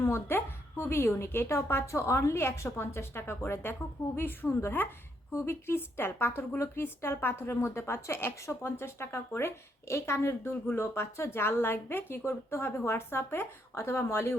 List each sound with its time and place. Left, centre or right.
0.0 s a woman's voice: left